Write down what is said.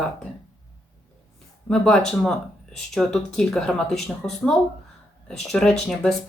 Ми бачимо, що тут кілька граматичних основ, що речення без